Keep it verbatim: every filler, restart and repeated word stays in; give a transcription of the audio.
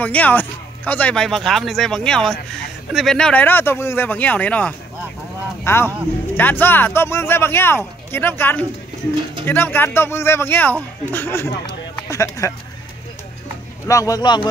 บักแง้วเขาใส่ใบบักขามนี่ใส่บักแง้วมันจะเป็นแนวไหนเนาะต้มอึ่งใส่บักแง้วนี่เนาะ เอาจานซ้อต้มอึ่งใส่บักแง้วกินน้ำกัน กินน้ำกันต้มอึ่งใส่บักแง้ว ลองเบิ่งลองเบิ่ง